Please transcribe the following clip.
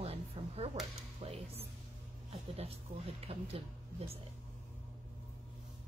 From her workplace at the deaf school had come to visit.